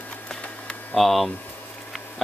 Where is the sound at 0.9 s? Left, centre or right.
Centre.